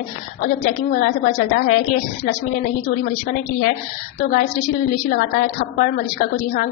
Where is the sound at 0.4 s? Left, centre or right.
Left.